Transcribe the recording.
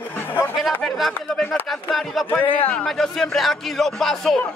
Porque la verdad que lo vengo a alcanzar y después mi rima yo siempre aquí lo paso.